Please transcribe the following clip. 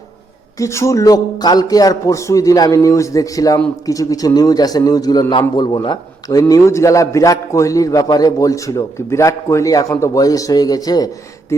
কিছু লোক কালকে আর পরশুই দিন আমি নিউজ দেখছিলাম, কিছু কিছু নিউজ আছে, নিউজগুলোর নাম বলবো না। ওই নিউজগুলা বিরাট কোহলির ব্যাপারে বলছিল কি বিরাট কোহলি এখন তো বয়স হয়ে গেছে।